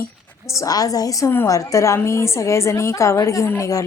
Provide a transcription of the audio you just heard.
आज आहे सोमवार, तर आम्ही सगळ्याजणी कावड घेऊन निघालो.